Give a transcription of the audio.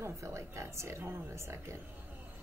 Don't feel like that's it. Hold on a second.